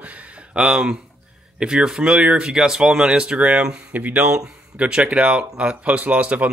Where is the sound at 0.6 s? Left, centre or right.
Centre.